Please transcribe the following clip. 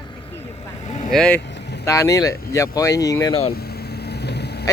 เฮ้ย ตานี้แหละ เหยียบของไอ้หิงแน่นอน